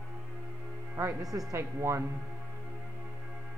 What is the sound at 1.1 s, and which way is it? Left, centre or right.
Speech, right.